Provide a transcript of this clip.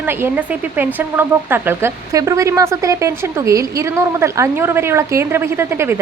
NSAP pension ഗുണഭോക്താക്കൾക്ക് ഫെബ്രുവരി മാസത്തിലെ pension തുകയിൽ 200 മുതൽ 500 വരെയുള്ള കേന്ദ്രവിഹിതത്തിന്റെ വിതരണം.